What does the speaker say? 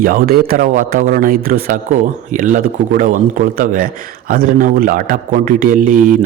ಯಾವುದೇ ಥರ ವಾತಾವರಣ ಇದ್ದರೂ ಸಾಕು, ಎಲ್ಲದಕ್ಕೂ ಕೂಡ ಹೊಂದ್ಕೊಳ್ತವೆ. ಆದರೆ ನಾವು ಲಾಟ್ ಆಫ್ ಕ್ವಾಂಟಿಟಿಯಲ್ಲಿ.